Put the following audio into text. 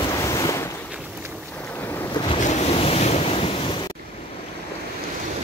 (no speech)